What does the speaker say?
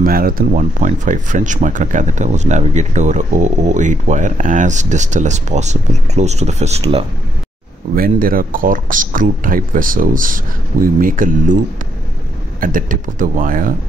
Marathon 1.5 French microcatheter was navigated over a 008 wire as distal as possible, close to the fistula. When there are corkscrew type vessels, we make a loop at the tip of the wire.